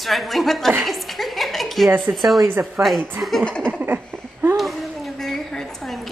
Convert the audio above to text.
Struggling with the ice cream. Yes, it's always a fight. I'm having a very hard time.